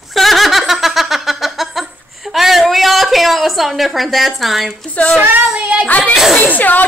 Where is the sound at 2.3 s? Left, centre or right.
Centre.